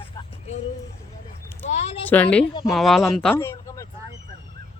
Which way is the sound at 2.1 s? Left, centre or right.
Centre.